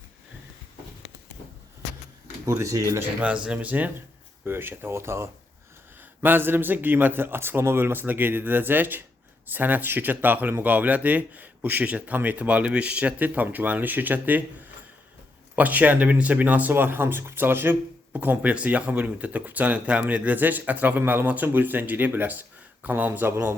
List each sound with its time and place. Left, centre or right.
2.5 s speech: right
3.0 s speech: centre
15.5 s speech: right